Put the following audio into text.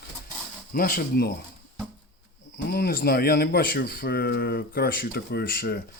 Наше дно. Ну, не знаю, я не бачив кращої такої ще.